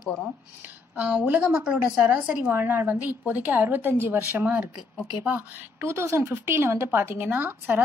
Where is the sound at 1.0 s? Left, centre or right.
Centre.